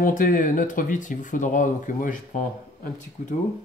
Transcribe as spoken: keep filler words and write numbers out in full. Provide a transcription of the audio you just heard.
Monter notre vitre, il vous faudra, donc moi je prends un petit couteau.